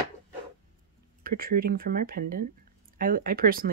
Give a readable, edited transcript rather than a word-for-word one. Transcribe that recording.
protruding from our pendant. I personally